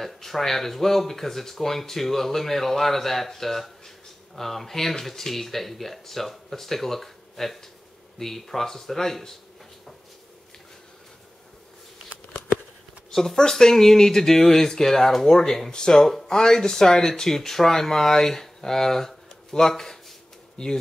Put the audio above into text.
try out as well, because it's going to eliminate a lot of that hand fatigue that you get. So let's take a look at the process that I use. So the first thing you need to do is get out of Wargame. So I decided to try my luck using